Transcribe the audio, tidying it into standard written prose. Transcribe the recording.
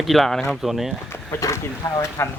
กีฬานะครับส่วนนี้ เขาจะไปกินข้าวให้ทัน